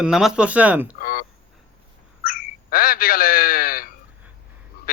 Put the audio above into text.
নামাজ পড়ছেন? হ্যাঁ, বিকালে।